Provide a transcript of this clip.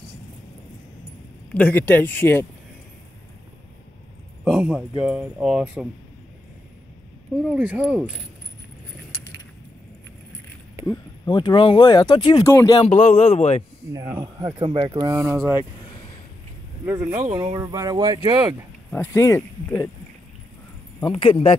Look at that shit. Oh my God, awesome. Look at all these hoes. Oop. I went the wrong way. I thought you was going down below the other way. No, I come back around, I was like, there's another one over there by the white jug. I seen it, but I'm cutting back.